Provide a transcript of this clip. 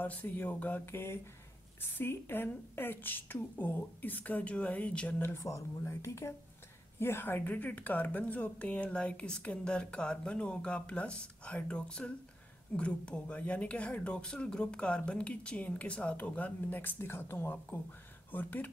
से ये होगा कि CnH2O इसका जो है ये जनरल फार्मूला है, ठीक है। ये हाइड्रेटेड कार्बन्स होते हैं, लाइक इसके अंदर कार्बन होगा plus hydroxyl group होगा, यानी कि hydroxyl group carbon की चेन के साथ होगा। मैं नेक्स्ट दिखाता हूँ आपको। और फिर।